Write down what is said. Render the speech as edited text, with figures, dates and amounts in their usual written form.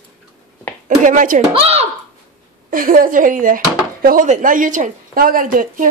Okay, my turn. Oh! That's already there. Here, hold it. Now your turn. Now I gotta do it. Here.